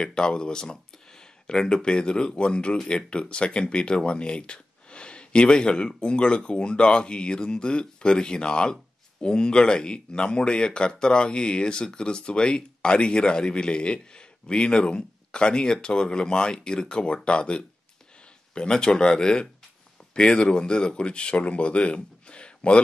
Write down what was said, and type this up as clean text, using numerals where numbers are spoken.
8வது வசனம். 2 பேதுரு 1:8, 2 Peter 1:8. இவைகள் உங்களுக்கு உண்டாகி இருந்து பெருகினால் உங்களை நம்முடைய கர்த்தராகிய இயேசு கிறிஸ்துவை அறிகிற அறிவிலே வீணரும் கனியற்றவர்களுமாய் இருக்க ஒட்டாது. இப்ப என்ன சொல்றாரு பேதுரு இதை குறித்து சொல்லும்போது, முதல்